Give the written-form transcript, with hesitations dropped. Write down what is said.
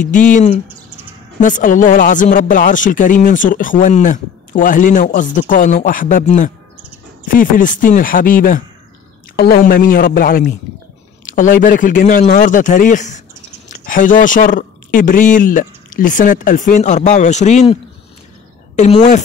الدين. نسأل الله العظيم رب العرش الكريم ينصر إخواننا وأهلنا وأصدقائنا وأحبابنا في فلسطين الحبيبة، اللهم آمين يا رب العالمين. الله يبارك في الجميع. النهاردة تاريخ 11 إبريل لسنة 2024 الموافق.